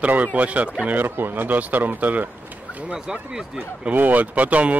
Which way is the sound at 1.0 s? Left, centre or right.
Right.